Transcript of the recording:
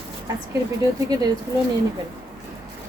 আজকের ভিডিও থেকে ড্রেসগুলো নিয়ে নেবেন।